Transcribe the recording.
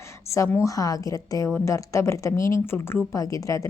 ಸಮೂಹ ಆಗಿರುತ್ತೆ, ಒಂದು ಅರ್ಥಭರಿತ ಮೀನಿಂಗ್ಫುಲ್ ಗ್ರೂಪ್ ಆಗಿದ್ದರೆ. ಅದನ್ನು.